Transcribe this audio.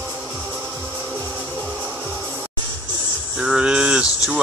Here it is, 2